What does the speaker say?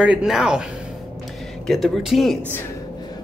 Now, get the routines.